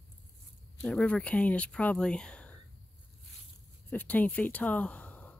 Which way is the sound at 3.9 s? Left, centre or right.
Centre.